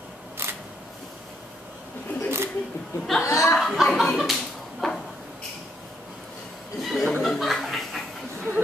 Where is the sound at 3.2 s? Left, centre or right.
Left.